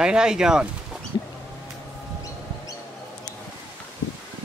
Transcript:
Mate, how you going?